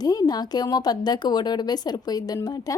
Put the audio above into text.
నాకేమో పద్దాక ఓడవడమే సరిపోయిద్ది అనమాట.